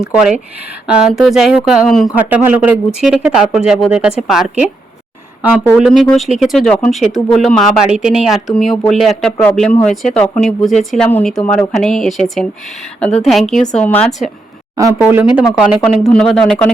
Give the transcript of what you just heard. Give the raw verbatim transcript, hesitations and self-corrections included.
করে। তো যাই হোক, ঘরটা ভালো করে গুছিয়ে রেখে তারপর যাবো ওদের কাছে পার্কে। পৌলমী ঘোষ লিখেছো, যখন সেতু বলল মা বাড়িতে নেই আর তুমিও বললে একটা প্রবলেম হয়েছে, তখনই বুঝেছিলাম উনি তোমার ওখানেই এসেছেন। তো thank you so much Poulami, তোমাকে অনেক অনেক ধন্যবাদ, অনেক অনেক।